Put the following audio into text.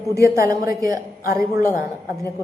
പുതിയ തലമുറയ്ക്ക് അറിവുള്ളതാണ്. അതിനെക്കുറിച്ച്.